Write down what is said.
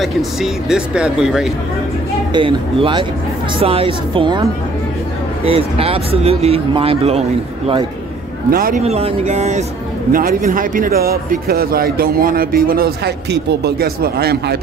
I can see this bad boy right in life-size form is absolutely mind-blowing. Like, not even lying, you guys, not even hyping it up because I don't want to be one of those hype people, but guess what? I am hyping.